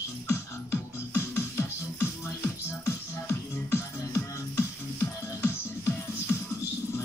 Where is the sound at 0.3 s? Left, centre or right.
Left.